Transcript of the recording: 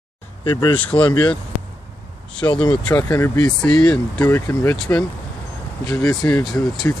Hey, British Columbia, Sheldon with Truck Hunter BC and Duick in Richmond, introducing you to the